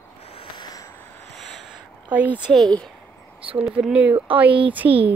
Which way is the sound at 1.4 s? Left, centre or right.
Centre.